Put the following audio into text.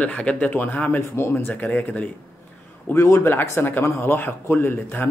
الحاجات ديت، وأنا هعمل في مؤمن زكريا كده ليه؟ وبيقول بالعكس أنا كمان هلاحق كل اللي اتهمني.